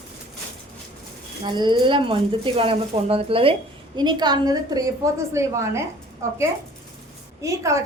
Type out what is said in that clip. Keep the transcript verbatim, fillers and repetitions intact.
നല്ല മൊഞ്ചത്തികളാണ് നമ്മൾ കൊണ്ടുവന്നിട്ടുള്ളത്. ഇനി കാണുന്നത് three fourth sleeve ആണ്. ഓക്കെ, ഈ കളക്ഷൻ.